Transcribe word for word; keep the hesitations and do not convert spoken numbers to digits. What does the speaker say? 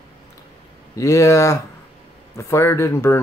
Yeah, the fire didn't burn.